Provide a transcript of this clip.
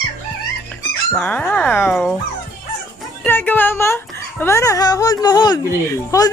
Wow! Ginagawa mo? Amara, ha? Hold mo, hold. Hold.